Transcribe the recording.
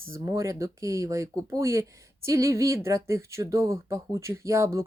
З моря до Києва і купує цілі відра тих чудових пахучих яблук.